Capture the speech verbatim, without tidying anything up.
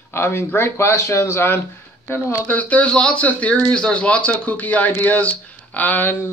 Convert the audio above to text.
I mean, great questions, and you know, there's there's lots of theories, there's lots of kooky ideas, and.